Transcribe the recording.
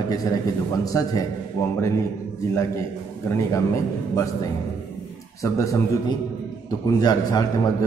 केसरिया के जो वंशज है वो अमरेली जिला के गरणी गांव में बसते हैं। શબ્દ સમજૂતી તો કુંજાર ઝાડ તેમજ.